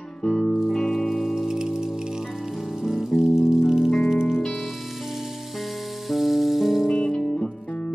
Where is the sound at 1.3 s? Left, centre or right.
Centre.